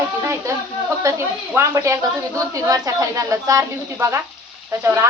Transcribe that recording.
माहिती नाही, तर फक्त ती वांबट एकदा तुम्ही 2-3 वर्षाखाली त्यांना चारली होती बघा, त्याच्यावर.